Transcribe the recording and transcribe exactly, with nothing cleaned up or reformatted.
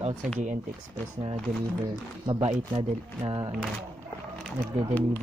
Out sa J N T Express na deliver. Mabait na del- na ano, nagde-deliver.